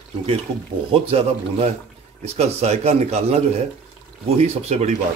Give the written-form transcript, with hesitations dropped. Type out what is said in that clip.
क्योंकि इसको बहुत ज़्यादा भूना है, इसका जायका निकालना जो है वो ही सबसे बड़ी बात।